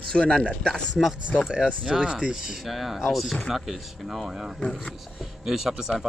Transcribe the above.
Zueinander. Das macht's doch erst so richtig aus. Richtig knackig, genau, ja, richtig. Nee, ich habe das einfach.